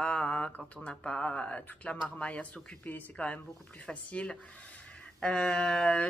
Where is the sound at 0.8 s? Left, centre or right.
Centre.